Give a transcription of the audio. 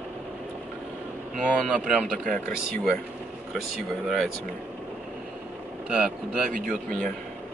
Ну, она прям такая красивая. Красивая, нравится мне. Так, куда ведет меня?